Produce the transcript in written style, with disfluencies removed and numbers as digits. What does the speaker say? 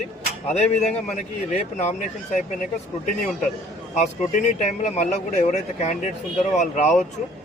అదేవిధంగా మనకి రేపు నామినేషన్స్ అయిపోయినాక స్క్రూటినీ ఉంటుంది. ఆ స్క్రూటినీ టైంలో మళ్ళీ కూడా ఎవరైతే క్యాండిడేట్స్ ఉంటారో వాళ్ళు రావచ్చు.